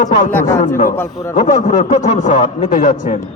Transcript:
গোপালপুর 0। গোপালপুরের প্রথম শট নিতে যাচ্ছেন।